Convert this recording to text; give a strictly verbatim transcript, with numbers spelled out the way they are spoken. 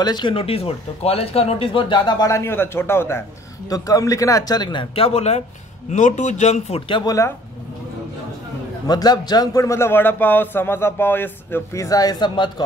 College के notice board. तो college का नोटिस बोर्ड ज़्यादा बड़ा नहीं होता, छोटा होता है, तो कम लिखना, अच्छा लिखना है। क्या बोला है? No to junk food. क्या बोला? मतलब जंक फूड मतलब वड़ा पाव, समोसा पाव, ये पिज्जा, ये सब मत खाओ।